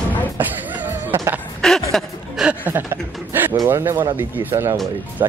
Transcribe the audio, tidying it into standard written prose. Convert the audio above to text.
Well, one of them on a vacation now, boy. So I